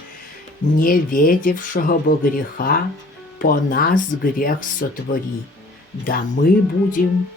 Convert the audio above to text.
Не ведевшаго бо греха, по нас грех сотвори, да мы будем.